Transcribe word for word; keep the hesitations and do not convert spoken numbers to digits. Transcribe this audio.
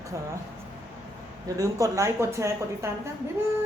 ค่ะ อย่าลืมกดไลค์ กดแชร์ กดติดตามนะบ๊ายบาย.